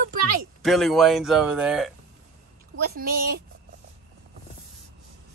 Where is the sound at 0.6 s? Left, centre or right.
Centre.